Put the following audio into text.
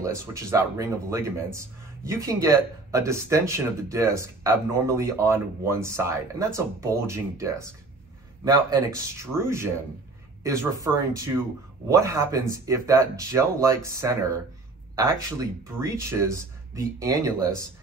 Which is that ring of ligaments, you can get a distension of the disc abnormally on one side, and that's a bulging disc. Now, an extrusion is referring to what happens if that gel-like center actually breaches the annulus.